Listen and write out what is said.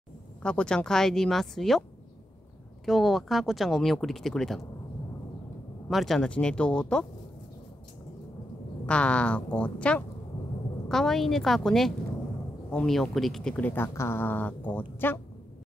かこちゃん帰りますよ。今日はかこちゃんがお見送り来てくれたの。まるちゃんたち寝とうと。かこちゃん。かわいいね、かこね。お見送り来てくれたかこちゃん。